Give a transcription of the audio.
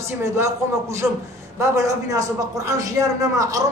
نەفسیم دوای خۆمە کوژم. بابە ئەو بیناسە بە قورعان ژیانم نەما ئەڕۆم.